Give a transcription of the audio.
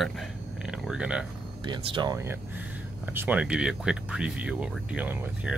And we're gonna be installing it. I just want to give you a quick preview of what we're dealing with here.